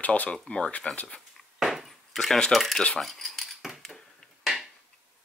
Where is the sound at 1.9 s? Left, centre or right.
Centre.